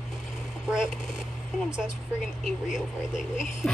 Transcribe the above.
Rip. I'm obsessed with freaking Avery Alford lately.